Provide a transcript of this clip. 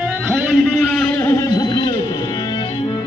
खवून पिऊन आडवं उभं फुटलं होतं.